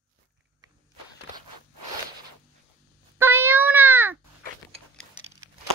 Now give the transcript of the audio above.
Fiona!